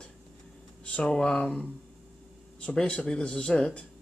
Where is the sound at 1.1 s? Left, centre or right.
Centre.